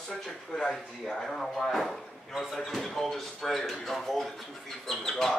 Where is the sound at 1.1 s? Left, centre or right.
Centre.